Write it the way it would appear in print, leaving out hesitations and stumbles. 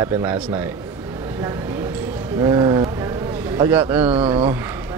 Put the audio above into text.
Happened last night. Man, I got down.